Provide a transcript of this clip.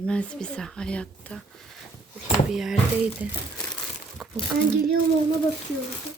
Vermez bize hayatta. Burada bir yerdeydi. Bak bakalım. Ben geliyorum, ona bakıyorum.